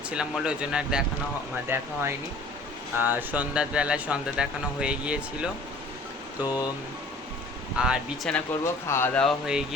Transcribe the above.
ছিলাম বলে ওই জন্য আর দেখা হয়নি। আর সন্ধ্যাবেলায় সন্ধ্যা দেখানো হয়ে গিয়েছিল। তো আর বিছানা করব, খাওয়া দাওয়া হয়ে গিয়ে।